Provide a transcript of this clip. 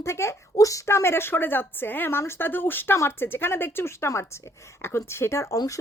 থেকে উষ্টা মেরে সরে যাচ্ছে। হ্যাঁ, মানুষ তাদের উষ্টা মারছে, যেখানে দেখছে উষ্টা মারছে। এখন সেটার অংশ।